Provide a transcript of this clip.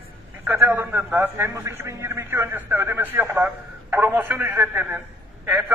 Dikkate alındığında Temmuz 2022 öncesinde ödemesi yapılan promosyon ücretlerinin